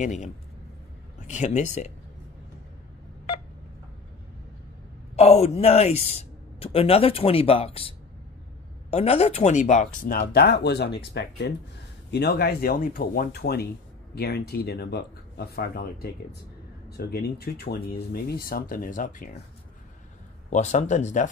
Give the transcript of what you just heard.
Beginning. I can't miss it. Oh, nice. Another 20 bucks. Another 20 bucks. Now that was unexpected. You know, guys, they only put 120 guaranteed in a book of $5 tickets. So getting 220 is maybe something is up here. Well, something's definitely.